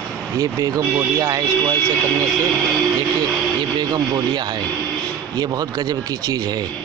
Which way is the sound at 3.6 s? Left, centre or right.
Right.